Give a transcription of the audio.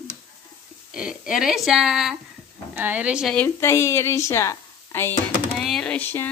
Erisha. Erisha, iftahi Erisha. Ayan na Erisha.